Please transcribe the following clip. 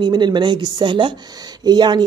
من المناهج السهلة يعني.